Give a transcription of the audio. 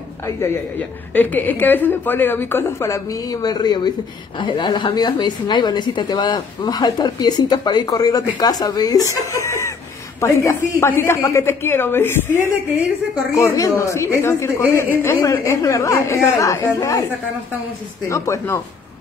Ay, ay, ay, ay, ay. Es que a veces me ponen a mí cosas para mí y yo me río. Me dicen, a las amigas me dicen: "Ay, Vanesita, te va a faltar piecitos para ir corriendo a tu casa", me dicen. Patitas, sí, patitas, ¿para qué te quiero?, me dicen. Tiene que irse corriendo. Corriendo, sí, me tengo que ir corriendo. Es verdad, es verdad, es o sea, no real. Es acá no estamos, No, pues no.